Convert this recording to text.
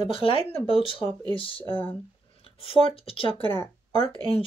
De begeleidende boodschap is Fourth Chakra Archangel.